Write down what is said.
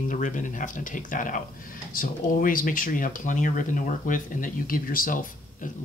The ribbon and having to take that out. So always make sure you have plenty of ribbon to work with and that you give yourself at